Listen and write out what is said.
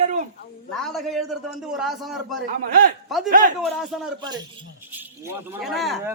நாடகம் எழுதுறது வந்து ஒரு ஆசானா இருப்பாரு. ஆமா. பதிலுக்கு ஒரு ஆசானா இருப்பாரு. ஏன்னா?